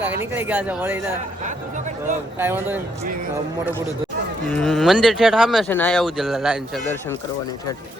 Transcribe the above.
નીકળી ગયા છે વળીને, તો કાંઈ વાંધો નહીં, મોટું મોટું મંદિર ઠેઠ સામે છે ને, અહીંયા આવું જ લાઈન છે દર્શન કરવાની ઠેઠ.